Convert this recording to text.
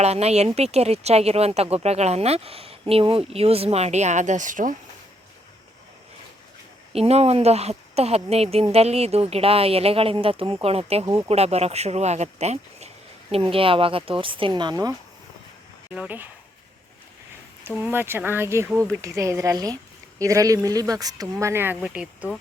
NPK rich ಆಗಿರುವಂಥ ಗೊಬ್ಬರಗಳನ್ನು ನೀವು ಯೂಸ್ ಮಾಡಿ ಆದಷ್ಟು. ಇನ್ನೂ ಒಂದು 10-15 ದಿನದಲ್ಲಿ ಇದು ಗಿಡ ಎಲೆಗಳಿಂದ ತುಂಬ್ಕೊಳುತ್ತೆ, ಹೂ ಕೂಡ ಬರೋಕ್ಕೆ ಶುರು ಆಗುತ್ತೆ. ನಿಮಗೆ ಆವಾಗ ತೋರಿಸ್ತೀನಿ ನಾನು. ನೋಡಿ, ತುಂಬ ಚೆನ್ನಾಗಿ ಹೂ ಬಿಟ್ಟಿದೆ ಇದರಲ್ಲಿ. ಮಿಲಿಬಗ್ಸ್ ತುಂಬಾ ಆಗಿಬಿಟ್ಟಿತ್ತು.